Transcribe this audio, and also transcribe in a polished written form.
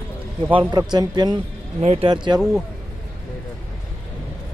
ये farm truck champion, नए tyre Charu.